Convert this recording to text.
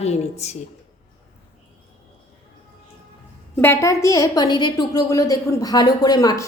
নিচ্ছি। ব্যাটার দিয়ে পনিরের টুকরোগুলো দেখুন ভালো করে মাখিয়ে।